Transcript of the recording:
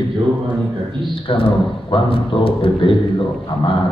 I giovani capiscano quanto è bello amare.